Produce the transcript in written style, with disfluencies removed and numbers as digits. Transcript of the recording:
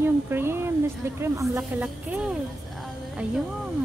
Yung cream, Nestle cream, ang laki-laki. Ayun.